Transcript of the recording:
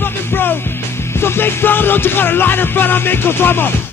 Fucking broke. So big fella, don't you got a line in front of me, 'cause I'm a